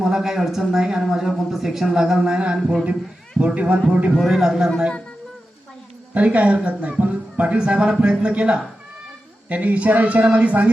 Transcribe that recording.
मला काही अडचण नाही आणि माझ्यावर कोणतं सेक्शन लागणार नाही आणि 40, 41, 44ही लागणार नाही, तरी काही हरकत नाही. पण पाटील साहेबांना प्रयत्न केला, त्यांनी इशारा इशाऱ्यामध्ये सांगितलं.